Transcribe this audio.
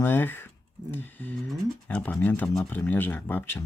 Ja pamiętam na premierze, jak babcia